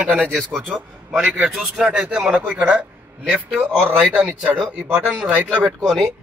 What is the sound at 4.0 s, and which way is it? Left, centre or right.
Speech, right.